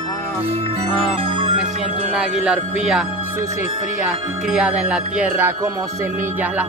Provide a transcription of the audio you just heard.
Me siento un águila arpía, sucia y fría, criada en la tierra como semillas. Las